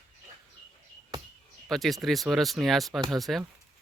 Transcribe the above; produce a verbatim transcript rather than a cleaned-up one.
પચીસ ત્રીસ વર્ષની આસપાસ હશે.